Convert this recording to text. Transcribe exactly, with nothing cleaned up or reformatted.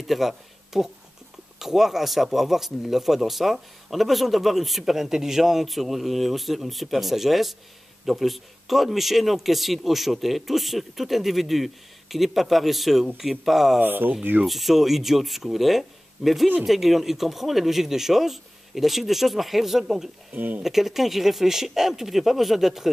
Pour croire à ça, pour avoir la foi dans ça, on a besoin d'avoir une super intelligence, une, une super sagesse. Donc plus, tout, ce, tout individu qui n'est pas paresseux ou qui n'est pas idiot, sot, idiot, tout ce que vous voulez, mais il comprend la logique des choses, et la logique des choses, donc mm. quelqu'un qui réfléchit un petit peu, pas besoin d'être.